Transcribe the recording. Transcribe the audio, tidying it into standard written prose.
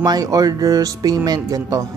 My orders, payment, ganito.